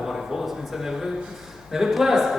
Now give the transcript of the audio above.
Говорить голос, він це не виплескував.